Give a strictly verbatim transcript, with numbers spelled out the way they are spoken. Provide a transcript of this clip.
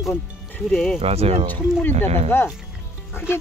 건 덜해. 맞아요. 왜냐면 첫물인데다가 크게.